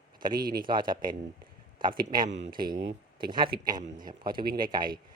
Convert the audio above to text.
แบตเตอรี่นี่ก็จะเป็น 30 แอมป์ถึง 50 แอมป์นะครับเขาจะวิ่งได้ไกล